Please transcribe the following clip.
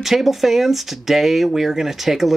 Table fans, today we are going to take a look